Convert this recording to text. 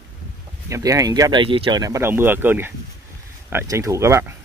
Em tiến hành ghép đây chứ trời lại bắt đầu mưa cơn kìa. Đấy, tranh thủ các bạn.